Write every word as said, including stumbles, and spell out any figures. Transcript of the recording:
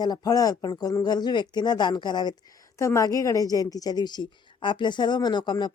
त्याला फळं अर्पण करून गरजू व्यक्तींना दान करावेत. तर माघी गणेश जयंतीच्या दिवशी आपल्या सर्व मनोकामना.